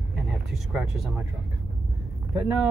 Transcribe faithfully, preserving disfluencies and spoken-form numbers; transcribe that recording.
And have two scratches on my truck. But no.